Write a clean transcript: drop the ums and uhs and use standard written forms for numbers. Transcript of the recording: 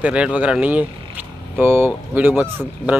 Rate वगैरह नहीं है, तो वीडियो मकसद बनाना।